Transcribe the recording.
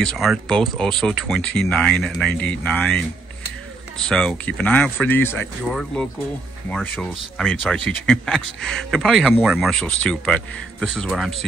These are both also $29.99. So keep an eye out for these at your local Marshalls. I mean, sorry, TJ Maxx. They'll probably have more at Marshalls too, but this is what I'm seeing.